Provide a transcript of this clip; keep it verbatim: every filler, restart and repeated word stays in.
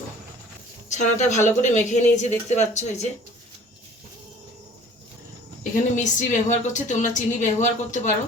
ছানাটা ভালো করে মেখে নিয়েছি, দেখতে পাচ্ছ। এই যে এখানে মিশ্রি ব্যবহার করছি, তোমরা চিনি ব্যবহার করতে পারো।